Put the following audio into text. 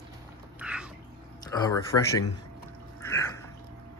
Refreshing.